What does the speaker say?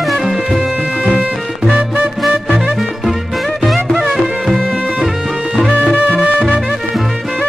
(no speech)